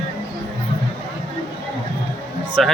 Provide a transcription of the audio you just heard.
So.